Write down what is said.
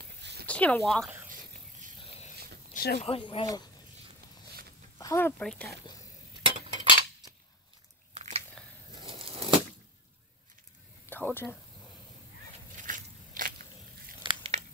Just gonna walk. Just gonna random. I'm gonna break that. Told you.